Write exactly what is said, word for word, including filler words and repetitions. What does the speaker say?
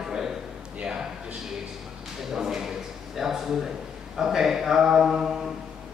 Right? Yeah, just release. In the market. Yeah, absolutely. Okay. Um,